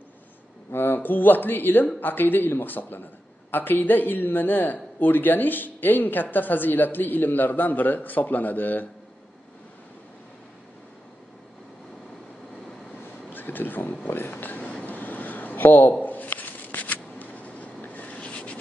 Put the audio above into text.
quvvatli ilm aqida ilmi hisoblanadi. Aqida ilmini o'rganish eng katta fazilatli ilmlardan biri hisoblanadi. Bizga telefon qolyapti. Xo'p.